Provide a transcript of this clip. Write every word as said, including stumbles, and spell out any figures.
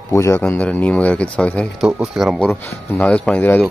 पूजा के अंदर नीम वगैरह की सारी सारी, तो उसके कारण बोलो नारियल पानी दे रहा है।